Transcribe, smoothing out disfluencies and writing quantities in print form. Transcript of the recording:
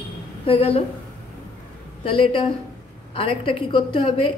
হয়ে গেল। তাহলে এটা আরেকটা কি করতে হবে?